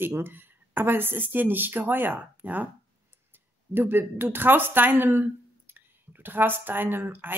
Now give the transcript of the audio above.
Aber es ist dir nicht geheuer, ja. Du traust deinem